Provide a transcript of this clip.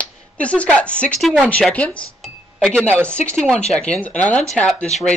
This has got 61 check-ins. Again, that was 61 check-ins, and on Untappd, this rates